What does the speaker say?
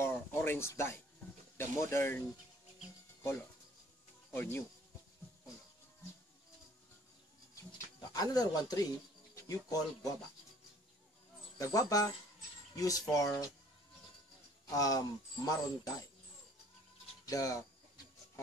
Orange dye, the modern color or new color. The another one tree you call guava. The guava used for maroon dye. The